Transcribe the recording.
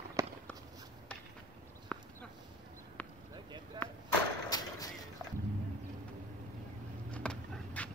Did I get that?